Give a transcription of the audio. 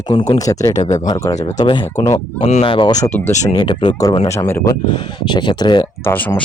কোন কোন ক্ষেত্রে এটা ব্যবহার করা যাবে। তবে হ্যাঁ, কোনো অন্যায় বা অসৎ উদ্দেশ্য নিয়ে এটা প্রয়োগ করবেন না স্বামীর উপর, সেক্ষেত্রে তার সমস্যা।